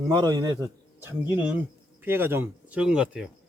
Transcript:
장마로 인해서 잠기는 피해가 좀 적은 것 같아요.